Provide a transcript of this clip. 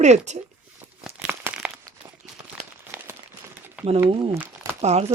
వచ్చాయి. మనము పార్సల్.